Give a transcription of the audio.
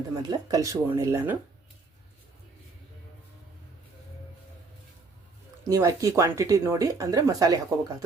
ಮೊದಲು ಕಲಸ್ಕೋಣ ಎಲ್ಲಾನು. ನೀವು ಅಕ್ಕಿ ಕ್ವಾಂಟಿಟಿ ನೋಡಿ ಅಂದರೆ ಮಸಾಲೆ ಹಾಕೋಬೇಕಾಗ್ತದೆ.